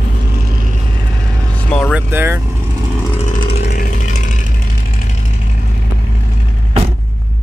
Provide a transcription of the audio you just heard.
Small rip there.